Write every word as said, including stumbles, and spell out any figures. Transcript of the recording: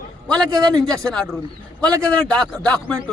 వాళ్ళకి ఏదైనా injection order ఉంది, వాళ్ళకి ఏదైనా డాక్ డాక్యుమెంట్.